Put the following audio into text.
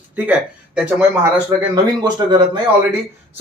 ठीक आहे, त्याच्यामुळे महाराष्ट्र काही नवीन गोष्ट करत नाही. ऑलरेडी.